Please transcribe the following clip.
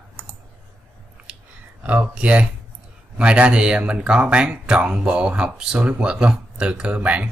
Ok, ngoài ra thì mình có bán trọn bộ học SolidWorks luôn, từ cơ bản.